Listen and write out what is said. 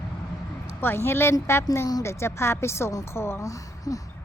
ปล่อยให้เล่นแป๊บหนึ่งเดี๋ยวจะพาไปส่งของ